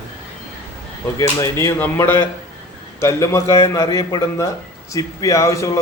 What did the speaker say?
Okay, എന്നാൽ ഇനിയും നമ്മുടെ കല്ലുമ്മക്കായ എന്നറിയപ്പെടുന്ന ചിപ്പി ആവശ്യമുള്ള.